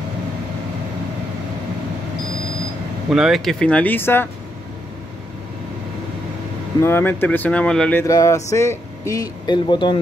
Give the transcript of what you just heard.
Una vez que finaliza, nuevamente presionamos la letra C y el botón.